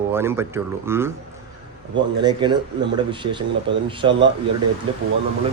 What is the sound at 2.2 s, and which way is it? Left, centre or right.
Speech, centre.